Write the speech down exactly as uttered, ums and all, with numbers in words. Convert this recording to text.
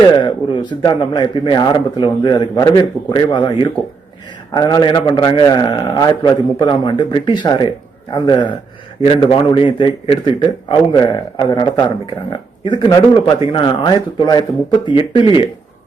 ஒரு சித்தாந்தம்லாம் எப்பயுமே ஆரம்பத்தில் வந்து அதுக்கு வரவேற்பு குறைவாக தான் இருக்கும். அதனால என்ன பண்றாங்க, ஆயிரத்தி தொள்ளாயிரத்தி முப்பதாம் ஆண்டு பிரிட்டிஷாரே அந்த இரண்டு வானொலியையும் தே- எடுத்துக்கிட்டு அவங்க அதை நடத்த ஆரம்பிக்கிறாங்க. இதுக்கு நடுவில் பார்த்தீங்கன்னா ஆயிரத்தி தொள்ளாயிரத்தி முப்பத்தி எட்டுலயே.